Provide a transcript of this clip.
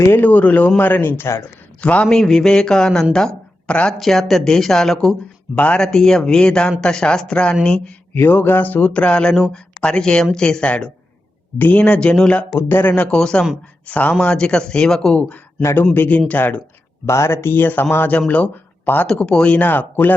వేలూరులో మరణించాడు. స్వామి వివేకానంద పాశ్చాత్య దేశాలకు భారతీయ వేదాంత శాస్త్రాన్ని, యోగా సూత్రాలను పరిచయం చేశాడు. దీనజనుల ఉద్ధరణ కోసం సామాజిక సేవకు నడుం బిగించాడు. భారతీయ సమాజంలో పాతుకుపోయిన కుల